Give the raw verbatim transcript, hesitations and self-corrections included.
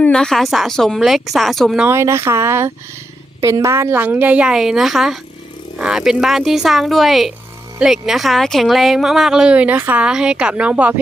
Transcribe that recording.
นะคะ สะสมเล็กสะสมน้อยนะคะ เป็นบ้านหลังใหญ่ ๆนะคะ อ่าเป็นบ้านที่สร้างด้วยเหล็กนะคะ แข็งแรงมากๆเลยนะคะ ให้กับน้องบอเพ